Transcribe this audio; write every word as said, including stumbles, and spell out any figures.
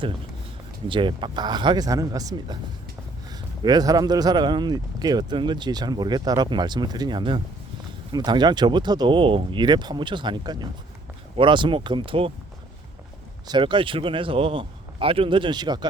이제 빡빡하게 사는 것 같습니다. 왜 사람들 살아가는 게 어떤 건지 잘 모르겠다라고 말씀을 드리냐면, 당장 저부터도 일에 파묻혀 사니까요. 월화수목 금토 새벽까지 출근해서 아주 늦은 시간까지.